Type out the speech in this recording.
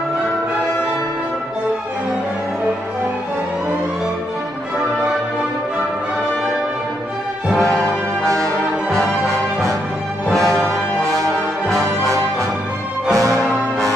(no speech)